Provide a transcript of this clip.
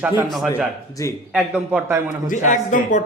57,000। জি। একদম পর্তায় মনে হচ্ছে। একদম।